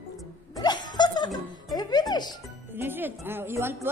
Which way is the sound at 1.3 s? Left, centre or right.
Centre.